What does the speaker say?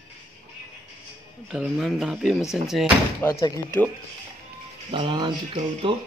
Dalaman rapi, mesin sehat, pajak hidup, talangan juga utuh.